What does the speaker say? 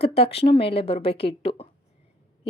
ತಕ್ಷಣ ಮೇಲೆ ಬರಬೇಕು ಹಿಟ್ಟು.